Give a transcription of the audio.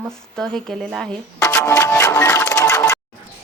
मस्त हे केलेलं आहे.